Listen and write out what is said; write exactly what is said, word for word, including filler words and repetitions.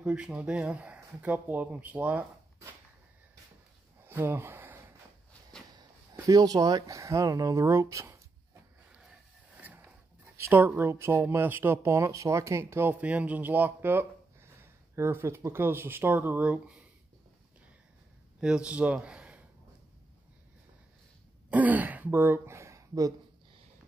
Pushing it in. A couple of them slack. So feels like, I don't know, the ropes, start rope's all messed up on it, so I can't tell if the engine's locked up or if it's because the starter rope is uh, broke. But